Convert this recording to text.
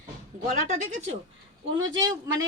গলাটা দেখেছো, কোনো যে মানে।